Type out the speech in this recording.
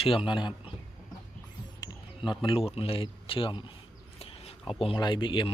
เชื่อมแล้วนะครับ น็อตมันหลุดมันเลยเชื่อม เอาพวงมาลัย Big M.